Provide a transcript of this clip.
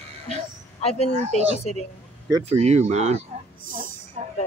I've been babysitting. Good for you, man.